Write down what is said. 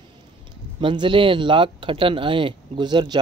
मंजिलें लाख कठिन आएँ गुज़र।